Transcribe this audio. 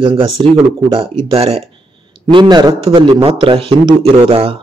ಗಂಗಾ ಶ್ರೀಗಳು ಕೂಡ ಇದ್ದಾರೆ. ನಿನ್ನ ರಕ್ತದಲ್ಲಿ ಮಾತ್ರ ಹಿಂದೂ ಇರೋದಾ?